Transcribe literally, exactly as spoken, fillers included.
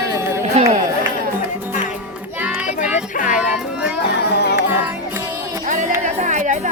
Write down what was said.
ทำไมไม่ถ่ายล่ะมือไม่ เดี๋ยวเดี๋ยวถ่ายเดี๋ยว